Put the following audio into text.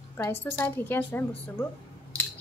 প্ৰাইচটো চাই ঠিকে আছে বস্তুবোৰ।